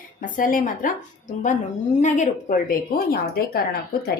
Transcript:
ಮಸಾಲೆ ಮಾತ್ರ ತುಂಬ ನುಣ್ಣಗೆ ರುಬ್ಕೊಳ್ಬೇಕು, ಯಾವುದೇ ಕಾರಣಕ್ಕೂ ತರಿ.